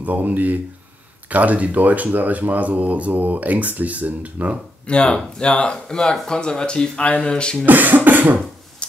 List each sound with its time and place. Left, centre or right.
0.0 s speech: right
4.8 s speech: left
7.6 s speech: right